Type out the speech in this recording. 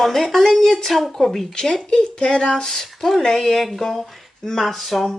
Ale nie całkowicie i teraz poleję go masą.